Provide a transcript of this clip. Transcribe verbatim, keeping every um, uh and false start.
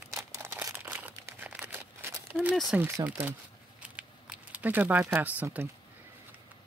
I'm missing something. I think I bypassed something.